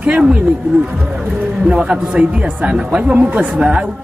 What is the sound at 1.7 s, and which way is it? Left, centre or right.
Speech, centre.